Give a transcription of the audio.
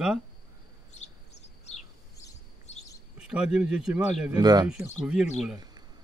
Da? Scadem zecimale, avem aici cu virgulă.